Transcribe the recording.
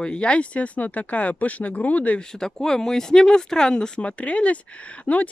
Я, естественно, такая пышногрудая и все такое. Мы с ним странно смотрелись, но,